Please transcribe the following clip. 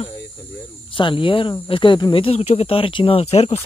Salieron. Es que de primerito escuchó que estaba rechinado el cerco.